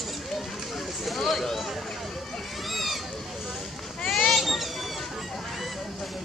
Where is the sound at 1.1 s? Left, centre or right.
Centre.